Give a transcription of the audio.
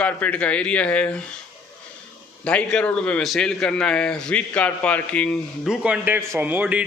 Carpet का area है। 2.5 करोड़ रुपए में सेल करना है with car parking. Do contact for more detail.